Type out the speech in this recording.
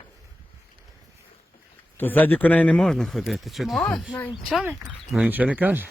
То ззаді коней не можна ходити, чого ти ходиш? Можна, нічого не каже. Ну нічого не каже.